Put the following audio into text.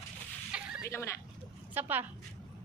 Wait lang muna. Isa pa.